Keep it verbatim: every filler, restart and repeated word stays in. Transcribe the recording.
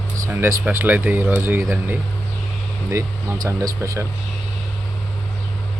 Sunday special అయితే ఈరోజు ఇదండి. ఇది మన సండే స్పెషల్.